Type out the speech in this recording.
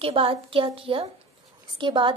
के बाद क्या किया, इसके बाद।